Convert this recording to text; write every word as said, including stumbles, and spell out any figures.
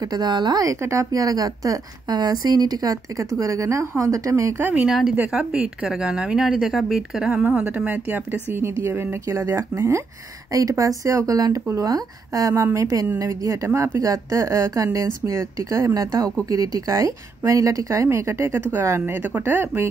එකට දාලා ඒකට අපි අර ගත්ත සීනි ටිකත් එකතු කරගෙන හොඳට මේක විනාඩි දෙකක් බීට් කරගන්නවා. විනාඩි දෙකක් බීට් කරාම හොඳටම ඇති, අපිට සීනි දිය වෙන්න කියලා දෙයක් නැහැ. ඊට පස්සේ ඔයගලන්ට පුළුවන් මම මේ පෙන්වන විදිහටම අපි ගත්ත කන්ඩෙන්ස් මිල්ක් ටික එහෙම නැත්නම් උකු කිරි ටිකයි වැනිලා ටිකයි මේකට එකතු කරන්න. එතකොට මේ